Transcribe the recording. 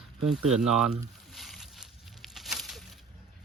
เพิ่งตื่นนอน